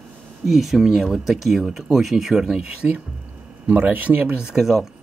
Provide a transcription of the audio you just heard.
Есть у меня вот такие вот очень черные часы. Мрачные, я бы сказал.